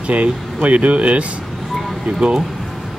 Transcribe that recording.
Okay, what you do is you go.